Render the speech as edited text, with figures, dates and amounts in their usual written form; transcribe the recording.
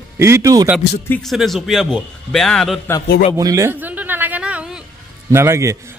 এইটো তাৰপিছত ঠিকছে জঁপিয়াব, বেয়া আদত না ক'ৰ পৰা বনিলে। যোনটো নালাগে না। নালাগে।